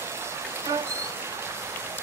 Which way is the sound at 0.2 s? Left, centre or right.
Right.